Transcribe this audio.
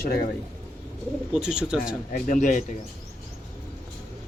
টাকা ভাই। 2500 চাচ্ছেন? হ্যাঁ, একদম 2000 টাকা।